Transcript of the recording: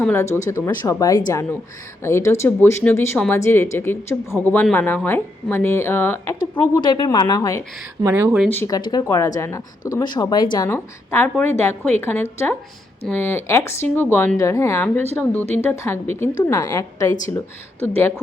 ঝামেলা চলছে, তোমরা সবাই জানো। এটা হচ্ছে বৈষ্ণবী সমাজের, এটাকে হচ্ছে ভগবান মানা হয়, মানে একটা প্রভু টাইপের মানা হয়, মানে হরিণ শিকার টিকার করা যায় না, তো তোমরা সবাই জানো। তারপরে দেখো এখানে একটা এক শৃঙ্গ গন্ডার, হ্যাঁ আমি ভেবেছিলাম দু তিনটা থাকবে, কিন্তু না, একটাই ছিল। তো দেখো।